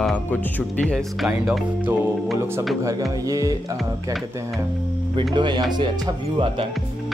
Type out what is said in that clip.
कुछ छुट्टी है इस काइंड ऑफ, तो वो लोग सब लोग घर गए। ये क्या कहते हैं, विंडो है, यहाँ से अच्छा व्यू आता है।